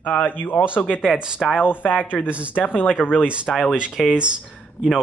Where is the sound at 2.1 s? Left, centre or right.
Centre.